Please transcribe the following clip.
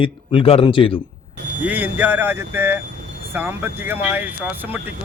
ഉദ്ഘാടനം ചെയ്തു. ഈ ഇന്ത്യ രാജ്യത്തെ സാമ്പത്തികമായി ശ്വാസം മുട്ടിക്കുന്ന.